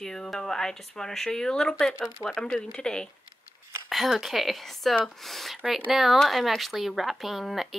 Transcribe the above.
So I just want to show you a little bit of what I'm doing today. Okay, so right now I'm actually wrapping a